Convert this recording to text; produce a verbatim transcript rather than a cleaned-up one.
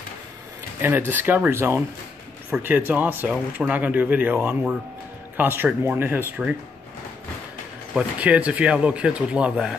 And a Discovery Zone for kids also, which we're not gonna do a video on. We're concentrating more on the history. But the kids, if you have little kids, would love that.